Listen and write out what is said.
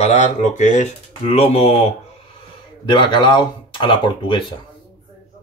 Preparar lo que es lomo de bacalao a la portuguesa.